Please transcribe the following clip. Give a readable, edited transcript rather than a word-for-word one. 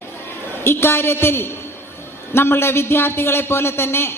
ഇക്കാര്യത്തിൽ നമ്മളുടെ വിദ്യാർത്ഥികളെ പോലെ തന്നെ.